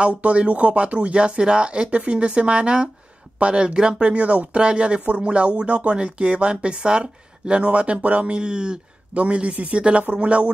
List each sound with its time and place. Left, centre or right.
0.2 s speech: right
4.1 s speech: right
9.1 s speech: right